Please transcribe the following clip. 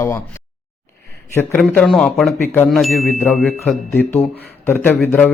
शेतकरी मित्रांनो, आपण पिकांना जे विद्राव्य खत देतो तर त्या विद्राव्य